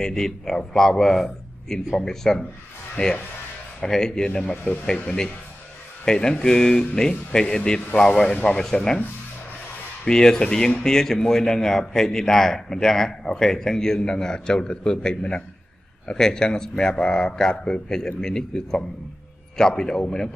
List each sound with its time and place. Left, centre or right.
0.0 s speech: centre
3.0 s speech: left
3.8 s speech: centre
10.0 s speech: centre